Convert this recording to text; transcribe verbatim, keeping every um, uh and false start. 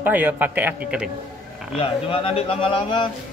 Apa ya pakai aki kering? Ya, cuma nanti lama-lama.